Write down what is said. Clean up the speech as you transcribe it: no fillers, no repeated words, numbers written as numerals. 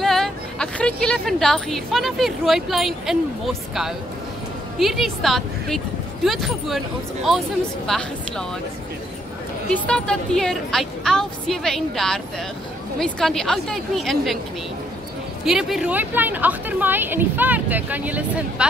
Ek groet julle vandag hier vanaf die Rooiplein in Moskou. Hierdie stad het doodgewoon ons asems weggeslaan. Die stad dateer uit 1137. Mens kan die oudheid nie indink nie. Hier op die Rooiplein agter my in die verte kan julle Sint.